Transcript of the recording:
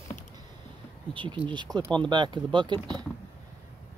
That you can just clip on the back of the bucket.